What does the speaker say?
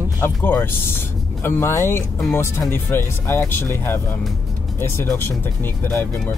Of course. My most handy phrase, I actually have a seduction technique that I've been working.